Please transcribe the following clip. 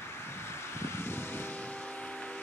(no speech)